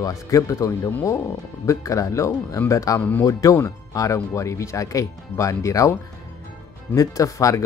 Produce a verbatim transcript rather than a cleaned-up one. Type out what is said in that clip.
አስገብተውኝ ደግሞ ብቅ እላለሁ። በጣም የምወደውን አረንጓዴ፣ ቢጫ፣ ቀይ ባንዲራውን ንጥፍ አድርገው።